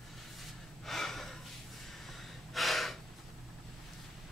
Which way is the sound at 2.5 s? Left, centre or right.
Centre.